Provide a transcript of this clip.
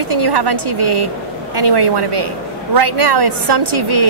Everything you have on TV, anywhere you want to be. Right now, it's some TV.